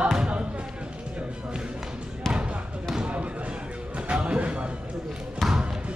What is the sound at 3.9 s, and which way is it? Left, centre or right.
Speech, right.